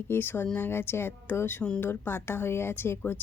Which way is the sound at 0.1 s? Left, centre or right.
Left.